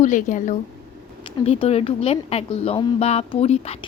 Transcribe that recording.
খুলে গেল। ভিতরে ঢুকলেন এক লম্বা পরিপাটি।